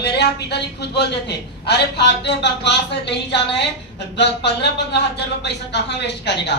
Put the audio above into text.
मेरे यहाँ पिताजी खुद बोल देते, अरे फालतू है, बकवास है, नहीं जाना है, 15-15 हजार रुपये पैसा कहाँ वेस्ट करेगा।